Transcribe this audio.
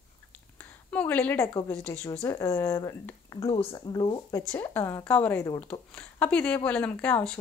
മുകളിൽ decoupage tissues glue വെച്ച് cover ചെയ്ത് കൊടുത്തു. അപ്പോൾ ഇതേപോലെ നമുക്ക് ആവശ്യം.